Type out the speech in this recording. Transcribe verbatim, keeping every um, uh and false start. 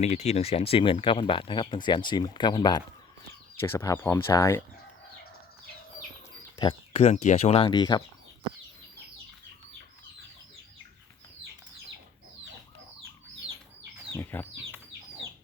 นี่อยู่ที่ หนึ่งแสนสี่หมื่นเก้าพัน บาทนะครับ หนึ่งแสนสี่หมื่นเก้าพัน บาท เช็คสภาพพร้อมใช้ แท็กเครื่องเกียร์ช่วงล่างดีครับ นี่ครับ